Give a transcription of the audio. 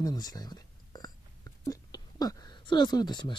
今の時代はね。まあ、それはそれとしまして。